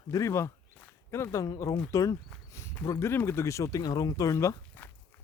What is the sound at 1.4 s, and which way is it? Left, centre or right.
Speech, left.